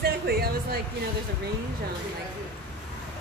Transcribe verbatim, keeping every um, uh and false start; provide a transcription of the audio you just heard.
Exactly. I was like, you know, there's a range on like.